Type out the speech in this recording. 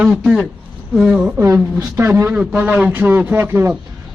Йти в стані палаючого факела.